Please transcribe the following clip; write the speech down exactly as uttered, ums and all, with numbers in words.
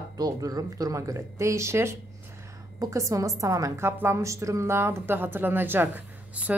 Doldururum. Duruma göre değişir. Bu kısmımız tamamen kaplanmış durumda. Burada hatırlanacak söz.